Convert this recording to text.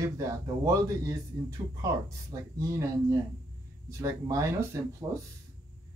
That the world is in two parts, like yin and yang. It's like minus and plus.